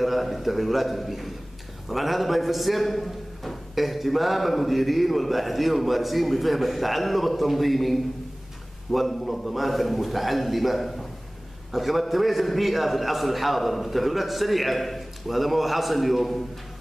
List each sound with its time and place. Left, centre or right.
0.0 s a man's voice: centre